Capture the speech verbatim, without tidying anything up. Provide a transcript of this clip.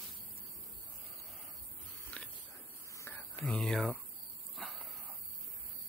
Ja.